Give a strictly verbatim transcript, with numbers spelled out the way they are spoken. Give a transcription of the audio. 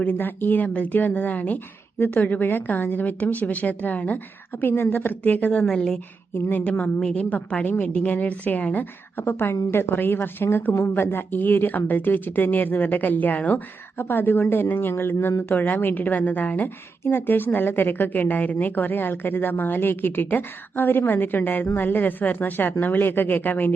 ഇതാ ഈ ഒരു അമ്പലത്തിൽ വന്നതാണ്. ഇത് തൊടുപുഴ കാഞ്ഞിരമറ്റം ശിവക്ഷേത്രമാണ്. അപ്പോൾ ഇന്ന് എന്താ പ്രത്യേകത എന്നല്ലേ, ഇന്ന് എന്റെ മമ്മിയുടെയും പപ്പായുടെയും വെഡിങ് ആനിവേഴ്സറി ആണ്. അപ്പോൾ പണ്ട് കുറേ വർഷങ്ങൾക്ക് മുമ്പ് എന്താ ഈ ഒരു അമ്പലത്തിൽ വെച്ചിട്ട് തന്നെയായിരുന്നു ഇവരുടെ കല്യാണവും. അപ്പോൾ അതുകൊണ്ട് തന്നെ ഞങ്ങൾ ഇന്നൊന്ന് തൊഴാൻ വേണ്ടിയിട്ട് വന്നതാണ്. ഇന്ന് അത്യാവശ്യം നല്ല തിരക്കൊക്കെ ഉണ്ടായിരുന്നേ. കുറേ ആൾക്കാർ ഇതാ മാലയൊക്കെ ഇട്ടിട്ട് അവരും വന്നിട്ടുണ്ടായിരുന്നു. നല്ല രസമായിരുന്നു ആ ശരണവിളിയൊക്കെ കേൾക്കാൻ വേണ്ടി.